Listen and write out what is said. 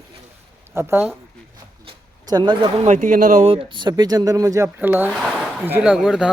आता चंदनाची आपण माहिती घेणार आहोत. सफेद चंदन म्हणजे आपल्याला हिची लागवड 10.